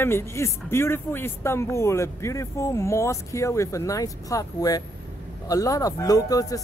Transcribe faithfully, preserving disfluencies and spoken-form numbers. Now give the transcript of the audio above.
It is beautiful Istanbul, a beautiful mosque here with a nice park where a lot of locals just